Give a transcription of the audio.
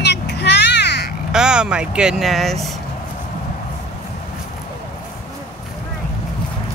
The car. Oh my goodness.